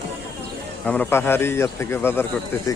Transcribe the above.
আমরা পাহাড়ি ইয়ার থেকে বাজার করতেছি।